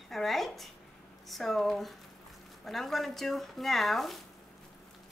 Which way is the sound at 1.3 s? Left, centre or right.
Centre.